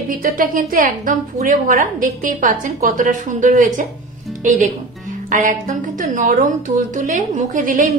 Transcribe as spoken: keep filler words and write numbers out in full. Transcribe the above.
ভিতরটা কিন্তু একদম পুরে ভরা, দেখতেই পাচ্ছেন কতটা সুন্দর হয়েছে। এই দেখুন, আর একদম কিন্তু নরম তুলতুলে, মুখে দিলেই।